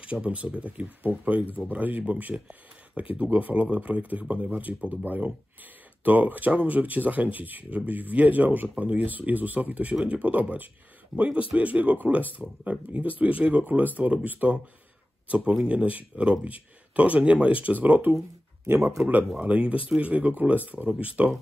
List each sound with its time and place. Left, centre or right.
0.0 s speech: right
2.3 s speech: centre
19.4 s speech: right